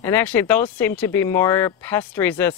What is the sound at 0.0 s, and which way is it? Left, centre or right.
Speech, centre.